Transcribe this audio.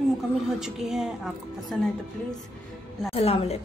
मुकम्मल हो चुकी है। आपको पसंद है तो प्लीज़। अस्सलाम वालेकुम।